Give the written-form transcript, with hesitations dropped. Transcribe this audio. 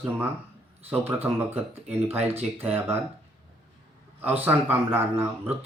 માં સૌપ્રથમ વખત એની ફાઇલ ચેક થયા બાદ અવસાન પામનારના મૃત્યુ.